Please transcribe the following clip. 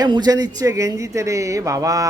মুছে নিচ্ছে গেঞ্জিতে রে বাবা।